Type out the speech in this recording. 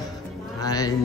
Ein.